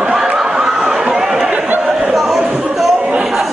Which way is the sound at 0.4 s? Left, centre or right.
Centre.